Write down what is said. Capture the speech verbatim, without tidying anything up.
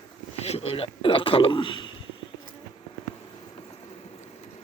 Şöyle bırakalım.